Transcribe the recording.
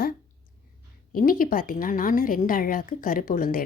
இன்றைக்கி பார்த்திங்கன்னா நான் 2 அழாக்கு கருப்பு உளுந்து.